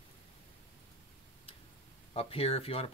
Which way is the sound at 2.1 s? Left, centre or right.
Left.